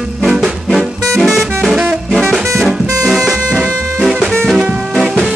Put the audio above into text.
(no speech)